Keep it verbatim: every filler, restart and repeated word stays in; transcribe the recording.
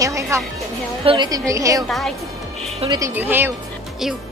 Heo hay không? Hương đi tìm chuyện heo. Hương đi tìm chuyện heo. Yêu.